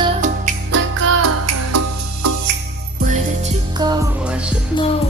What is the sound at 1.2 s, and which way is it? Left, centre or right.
Music, right.